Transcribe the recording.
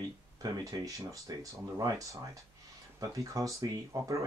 permutation of states on the right side. But because the